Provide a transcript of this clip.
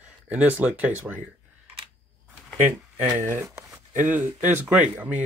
In this little case right here. And it's great. I mean,